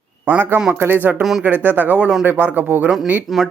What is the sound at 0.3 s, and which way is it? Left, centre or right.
Speech, right.